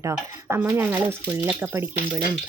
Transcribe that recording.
കേട്ടോ. അമ്മ ഞങ്ങൾ സ്കൂളിലൊക്കെ പഠിക്കുമ്പോഴും.